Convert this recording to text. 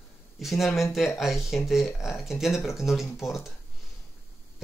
Y finalmente hay gente que entiende pero que no le importa.